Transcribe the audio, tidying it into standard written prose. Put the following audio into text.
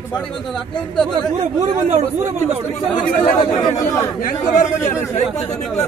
ಪೂರ ಬಂದವಳು, ಪೂರ ಬಂದವಳು.